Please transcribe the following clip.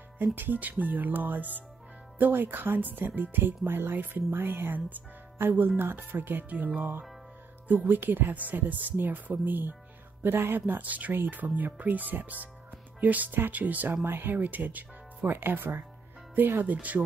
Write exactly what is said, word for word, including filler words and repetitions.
and teach me your laws. Though I constantly take my life in my hands, I will not forget your law. The wicked have set a snare for me, but I have not strayed from your precepts. Your statutes are my heritage forever. They are the joy.